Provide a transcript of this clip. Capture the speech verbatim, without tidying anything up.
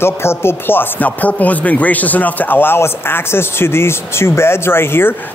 The Purple Plus. Now, Purple has been gracious enough to allow us access to these two beds right here.